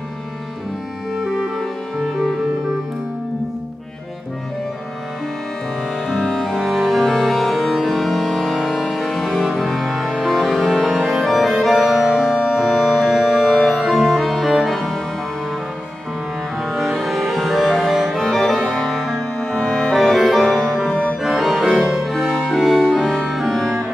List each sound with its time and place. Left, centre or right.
1.1 s music: centre
6.2 s music: centre
6.6 s music: centre
12.2 s organ: centre
14.5 s music: centre
16.6 s music: centre
18.3 s music: centre
18.8 s music: centre
21.2 s organ: centre
21.6 s music: centre